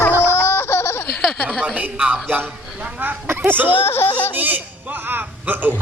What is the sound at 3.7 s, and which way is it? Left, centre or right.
Speech, left.